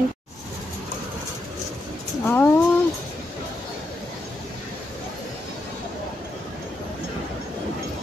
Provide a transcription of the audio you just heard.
Oh.